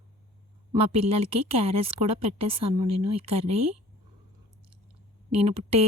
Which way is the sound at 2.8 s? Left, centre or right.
Right.